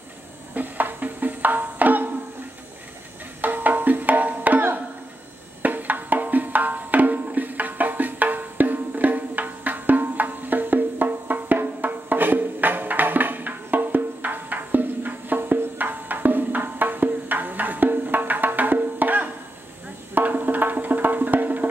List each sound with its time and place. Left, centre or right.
0.6 s music: right
3.3 s music: right